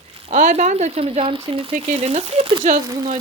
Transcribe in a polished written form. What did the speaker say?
Ay ben de açamayacağım şimdi tek elle. Nasıl yapacağız bunu?